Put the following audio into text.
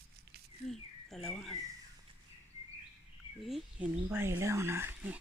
นี่ แต่แล้วหัน อุ๊ย เห็นใบแล้วนะ นี่